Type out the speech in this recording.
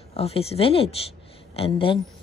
of his village. And then